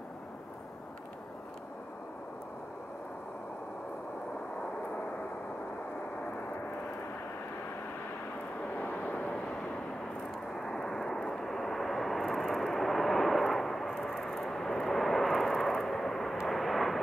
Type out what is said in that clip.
(no speech)